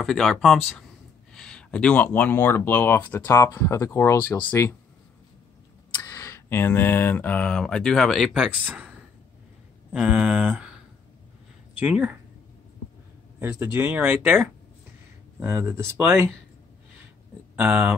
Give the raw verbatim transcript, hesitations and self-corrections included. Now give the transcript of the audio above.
fifty dollar pumps. I do want one more to blow off the top of the corals, you'll see. And then um, I do have an Apex uh, Junior. There's the Junior right there. Uh, the display. Um,